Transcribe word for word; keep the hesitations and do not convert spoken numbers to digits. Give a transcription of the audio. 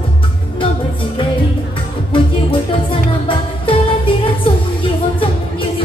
安慰自己，活要活到燦爛吧，得啦啲啦，終於可終於。